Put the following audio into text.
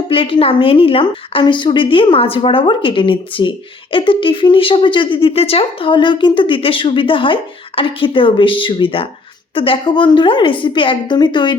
প্লেটে নামিয়ে নিলাম। আমি ছুরি দিয়ে মাঝ বরাবর কেটে নিচ্ছি। এতে টিফিন হিসাবে যদি দিতে চাও তাহলেও কিন্তু দিতে সুবিধা হয় আর খেতেও বেশ সুবিধা। তো দেখো বন্ধুরা, রেসিপি একদমই তৈরি।